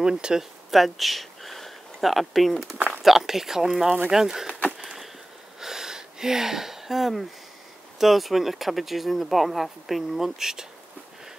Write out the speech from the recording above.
Winter veg that I pick on now and again. Yeah, those winter cabbages in the bottom half have been munched.